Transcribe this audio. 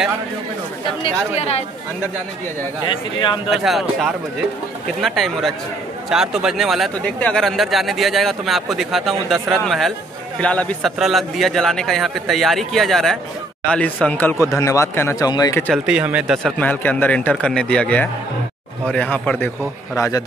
जब next year आए अंदर जाने दिया जाएगा। जय श्री राम। अच्छा, 4 बजे कितना टाइम हो रहा है? 4 तो बजने वाला है। तो देखते हैं अगर अंदर जाने दिया जाएगा तो मैं आपको दिखाता हूँ दशरथ महल। फिलहाल अभी 17 लाख दिया जलाने का यहाँ पे तैयारी किया जा रहा है। फिलहाल इस अंकल को धन्यवाद कहना चाहूँगा, इसके चलते ही हमें दशरथ महल के अंदर एंटर करने दिया गया है। और यहाँ पर देखो राजा।